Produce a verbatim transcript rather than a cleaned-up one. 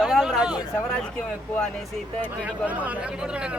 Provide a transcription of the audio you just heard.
శవాల రాజకీయ శవ రాజకీయం ఎక్కువ అనేసి అయితే టీడీపీ వాళ్ళు మాట్లాడుతున్నారు.